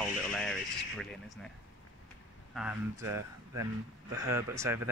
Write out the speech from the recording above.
Whole little area is just brilliant, isn't it? And then the Herberts over